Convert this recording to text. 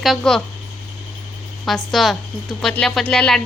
का ग? मस्त. तू पतल्या पतल्या लाट.